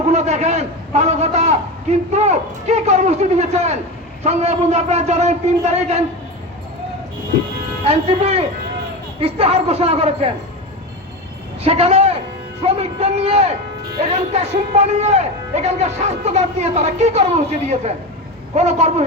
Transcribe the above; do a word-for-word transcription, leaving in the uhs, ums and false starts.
গুলো দেখেন, ভালো কথা, কিন্তু কি কর্মসূচি দিয়েছেন? সঙ্গে বন্ধু, আপনারা জানেন তিন তারিখ এনসিপি ইশতেহার ঘোষণা করেছেন। সেখানে শ্রমিকদের নিয়ে, এখানকার শিল্প নিয়ে, এখানকার স্বাস্থ্য খাত নিয়ে তারা কি কর্মসূচি দিয়েছেন? কোন কর্মসূচি।